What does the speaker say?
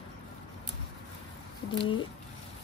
Jadi.